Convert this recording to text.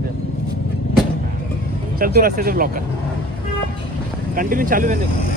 चल, तू रस्ते से ब्लॉक कर, कंटिन्यू चालू रहने.